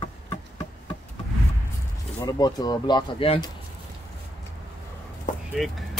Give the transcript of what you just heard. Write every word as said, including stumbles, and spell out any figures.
So we're gonna butter our block again. Shake.